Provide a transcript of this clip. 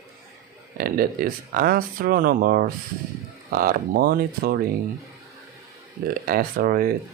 And that is astronomers are monitoring the asteroid.